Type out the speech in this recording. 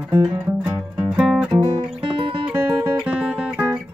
(no speech)